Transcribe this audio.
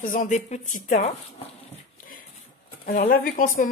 Faisant des petits tas. Alors là, vu qu'en ce moment